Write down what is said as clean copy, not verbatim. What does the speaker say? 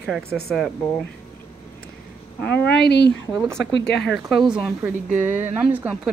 Cracks us up, boy. Alrighty. Well, it looks like we got her clothes on pretty good. And I'm just going to put